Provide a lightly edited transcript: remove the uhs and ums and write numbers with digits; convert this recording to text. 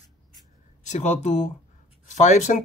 is equal to 5 cm.